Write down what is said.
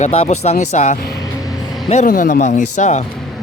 Katapos ng isa, meron na namang isa.